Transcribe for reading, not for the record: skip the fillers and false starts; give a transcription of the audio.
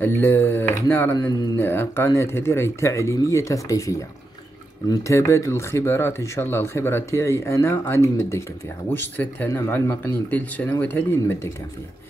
هنا رانا القناة هذه راهي تعليمية تثقيفيه، نتبادل الخبرات. ان شاء الله الخبرة تاعي أنا اني نمدلكم فيها، واش استفدت أنا مع المقنين طيل السنوات هذه نمدلكم فيها.